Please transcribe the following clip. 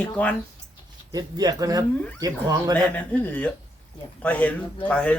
ก่อน เฮ็ดเวียกกันครับ เก็บของกันครับ แม่แม่นอื้อ คอยเห็นคอยเห็น